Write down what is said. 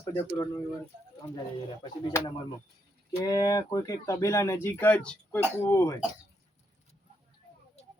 ફતેપુરાનું સમજાય જરા. પછી બીજા નંબરમાં કે કોઈક એક તબેલા નજીક જ કોઈ કૂવો હોય.